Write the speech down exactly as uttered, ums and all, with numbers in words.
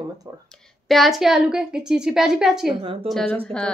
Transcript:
थोड़ा प्याज के आलू के किस चीज के? प्याज ही प्याज के। हाँ, चलो हाँ।